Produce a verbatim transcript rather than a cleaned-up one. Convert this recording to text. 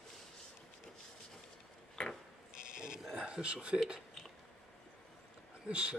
And uh, this will fit on this side.